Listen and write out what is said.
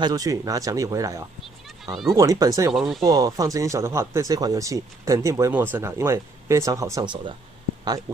派出去拿奖励回来啊。如果你本身有玩过放置英雄的话，对这款游戏肯定不会陌生啊，因为非常好上手的。来。